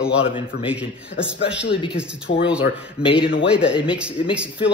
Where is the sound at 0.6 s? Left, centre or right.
Centre.